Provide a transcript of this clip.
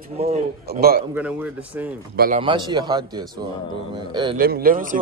Tomorrow, but I'm gonna wear the same. But I'm actually hard there, so bro, man. Hey, let me see.